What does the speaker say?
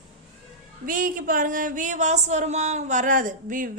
விக்கு பாருங்க, we was வருமா? வராது. வி.